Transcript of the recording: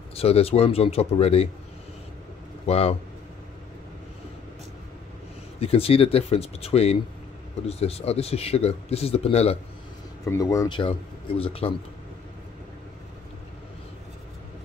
So there's worms on top already. Wow. You can see the difference between, what is this? Oh, this is sugar. This is the panela from the worm chow. It was a clump.